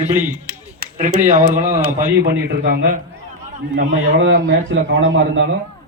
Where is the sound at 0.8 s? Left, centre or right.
Right.